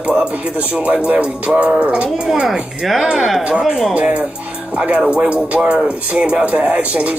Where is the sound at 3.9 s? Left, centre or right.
Right.